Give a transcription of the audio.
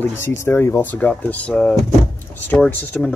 Seats there. You've also got this storage system in the